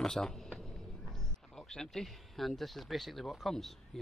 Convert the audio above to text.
Myself. Box empty, and this is basically what comes. You